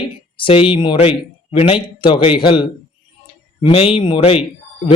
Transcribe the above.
செய்முறை வினைத்தொகைகள். மெய்முறை.